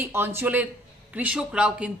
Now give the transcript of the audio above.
অঞ্চলের কৃষকরাও কিন্তু।